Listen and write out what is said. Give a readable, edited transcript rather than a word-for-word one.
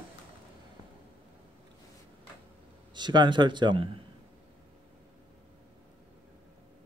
시간 설정.